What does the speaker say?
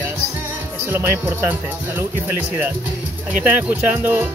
Eso es lo más importante, salud y felicidad. Aquí están escuchando.